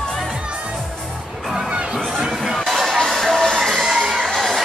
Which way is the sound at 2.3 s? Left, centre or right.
Centre.